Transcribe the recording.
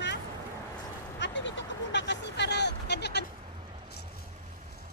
Ate, dito ka muna kasi para kanya.